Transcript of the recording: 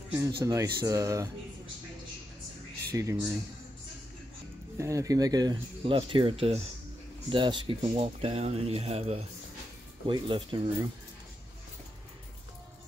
And it's a nice seating room. And if you make a left here at the desk, you can walk down and you have a weightlifting room.